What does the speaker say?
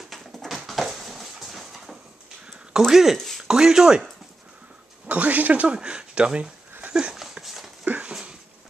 Go get it! Go get your toy! Go get your toy, dummy.